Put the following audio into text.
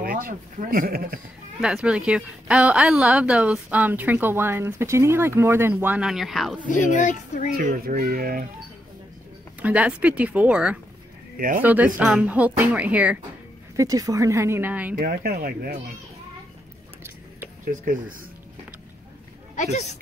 That's really cute. Oh, I love those twinkle ones, but you need like more than one on your house. You need like three. Two or three, yeah. And that's 54. Yeah. So this whole thing right here, $54.99. Yeah, I kind of like that one. Just because it's. I just.